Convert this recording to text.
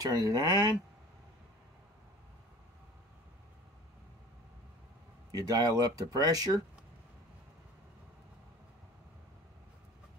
Turn it on. You dial up the pressure.